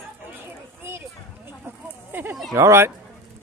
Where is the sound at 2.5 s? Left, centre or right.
Right.